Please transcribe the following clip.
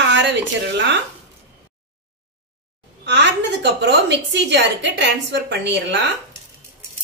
ஆற வச்சிடலாம். ஆறுனதுக்கு அப்புறம் மிக்சி ஜாருக்கு டிரான்ஸ்ஃபர் பண்ணிடலாம்.